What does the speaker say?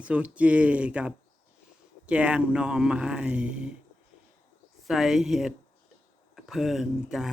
สุกี้กับ แกงหน่อไม้ ใส่เห็ด เผิ้งจ้า